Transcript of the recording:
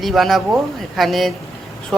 বানাবো। এখানে।